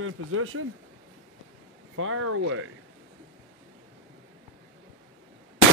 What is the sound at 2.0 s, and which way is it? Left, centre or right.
Speech, right.